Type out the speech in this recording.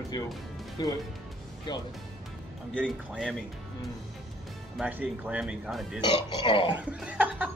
Feel. Do it. Go on then. I'm getting clammy. I'm actually getting clammy and kind of dizzy.